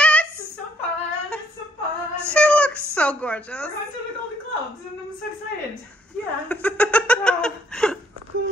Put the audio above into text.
It's so fun. It's so fun. She looks so gorgeous. We're going to the Golden Globes and I'm so excited. Yeah. Wow.